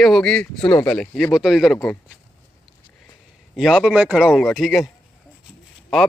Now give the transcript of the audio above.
ये होगी, सुनो पहले, ये बोतल इधर रखो, यहाँ पर मैं खड़ा होऊंगा, ठीक है? आप।